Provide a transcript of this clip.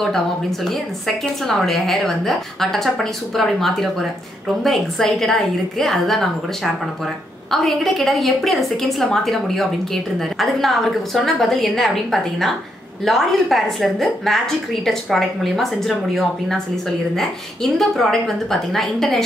Out ஆகும் அப்படின்னு சொல்லி அந்த செகண்ட்ஸ்ல நான் அவருடைய ஹேர் வந்து டச் அப் பண்ணி சூப்பராக அப்படி மாத்திர போறேன். ரொம்ப எக்ஸைட்டடா இருக்கு. அதுதான் நான் உங்க கூட ஷேர் பண்ண போறேன். அவர் என்கிட்ட கேட்டார் எப்படி அந்த செகண்ட்ஸ்ல மாத்திர முடியும் அப்படின்னு கேட்டிருந்தாரு. அதுக்கு நான் அவருக்கு சொன்ன பதில் என்ன அப்படின்னு பாத்தீங்கன்னா, லாரியல் பாரிஸ்ல இருந்து magic retouch product மூலியமா செஞ்சிட முடியும் அப்படின்னு நான் சொல்லியிருந்தேன். இந்த ப்ராடக்ட் வந்து பாத்தீங்கன்னா இன்டர்நேஷனல்